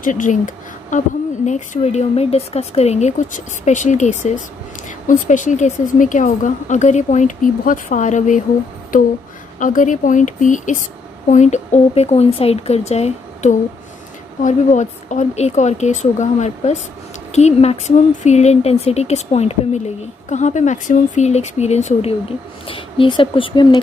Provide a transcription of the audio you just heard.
Ring. अब हम next video में डिस्कस करेंगे कुछ स्पेशल केसेस। उन स्पेशल केसेस में क्या होगा, अगर ये पॉइंट P बहुत फार अवे हो तो, अगर ये पॉइंट P इस पॉइंट O पे कोइंसाइड कर जाए तो, और भी बहुत, और एक और केस होगा हमारे पास कि maximum field intensity किस पॉइंट पे मिलेगी, कहाँ पे maximum field experience हो रही होगी। ये सब कुछ भी हम नेक्स्ट।